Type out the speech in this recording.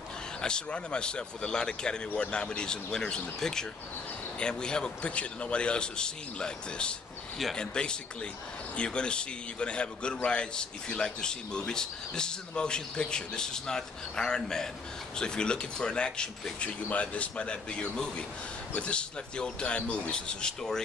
I surrounded myself with a lot of Academy Award nominees and winners in the picture, and we have a picture that nobody else has seen like this. Yeah. And basically, you're going to have a good ride if you like to see movies. This isn't a motion picture. This is not Iron Man. So if you're looking for an action picture, this might not be your movie. But this is like the old-time movies. It's a story.